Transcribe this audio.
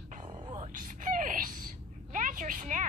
What's this? That's your snout.